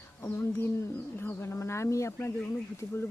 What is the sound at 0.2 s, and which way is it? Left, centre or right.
Speech, left.